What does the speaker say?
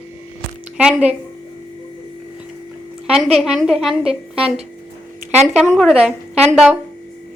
Hand দে, hand দে, hand দে, hand দে, hand, hand কেমন করে দেয়? হ্যান্ড দাও।